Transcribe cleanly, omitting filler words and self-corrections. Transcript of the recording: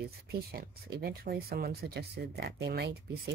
Patients. Eventually, someone suggested that they might be safer.